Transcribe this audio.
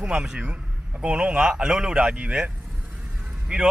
ခုမှမရှိဘူး။အကုန်လုံးကအလုပ်လုပ်တာကြီးပဲ။ပြီးတော့။